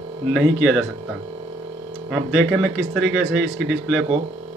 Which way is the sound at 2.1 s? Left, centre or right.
Centre.